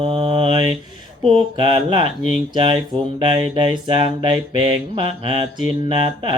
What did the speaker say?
ย ปุคคละญิงจายฝูงใดได้สร้างได้แป๋งมหาจินต